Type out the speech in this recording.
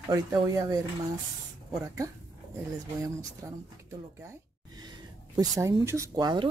Ahorita voy a ver más por acá. Les voy a mostrar un poquito lo que hay. Pues hay muchos cuadros.